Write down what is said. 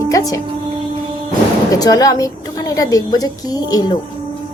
ঠিক আছে? ওকে, চলো আমি একটুখানি এটা দেখবো যে কি এলো।